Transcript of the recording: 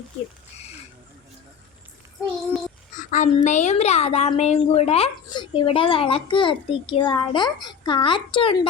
അമ്മയും രാധാമ്മയും കൂടെ ഇവിടെ വിളക്ക് കത്തിക്കുവാണ്. കാറ്റുണ്ട്.